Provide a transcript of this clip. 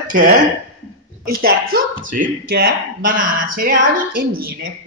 Che è? Il terzo, Sì. che è banana, cereali e miele.